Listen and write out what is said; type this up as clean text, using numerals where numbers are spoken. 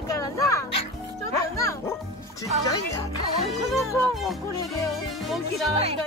からな、ちょっとな。ちっちゃいね。この子もこれで大きな。